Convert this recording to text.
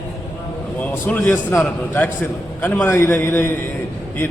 వసూలు చేస్తున్నారు ట్యాక్సీలు. కానీ మన ఈ